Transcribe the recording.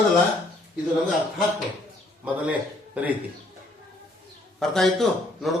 ಅಲ್ಲ, ಇದು ನಮಗೆ ಅರ್ಥ ಆಗ್ತದೆ. ಮೊದಲನೇ ರೀತಿ ಅರ್ಥ ಆಯ್ತು ನೋಡು.